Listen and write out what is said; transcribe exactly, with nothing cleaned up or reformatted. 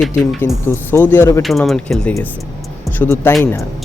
Team কিন্তু Saudi আরবে tournament খেলতে গেছে। শুধু তাই না।